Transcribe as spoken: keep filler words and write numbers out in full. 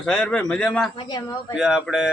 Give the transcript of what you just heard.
સાહેબભાઈ, મજામાં? મજામાં. જે આપણે.